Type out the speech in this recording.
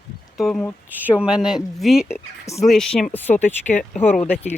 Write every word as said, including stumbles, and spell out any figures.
Тому що в мене дві з лишнім соточки города тільки.